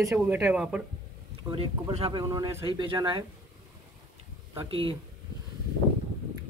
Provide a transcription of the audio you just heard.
जैसे वो बैठा है वहाँ पर, और एक कोपर सांप है, उन्होंने सही पहचाना है ताकि।